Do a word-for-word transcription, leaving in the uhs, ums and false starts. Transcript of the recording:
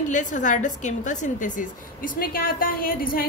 Less hazardous chemical synthesis. इसमें क्या आता है? डिजाइन।